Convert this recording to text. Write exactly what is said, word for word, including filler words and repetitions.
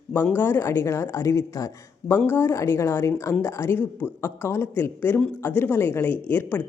பங்காரு அடிகளார் அறிவித்தார். பங்காரு அடிகளாரின் அந்த அறிவிப்பு அக்காலத்தில் பெரும் அதிர்வலைகளை ஏற்படுத்தியது.